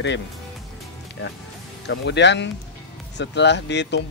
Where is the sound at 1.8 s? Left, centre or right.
Left.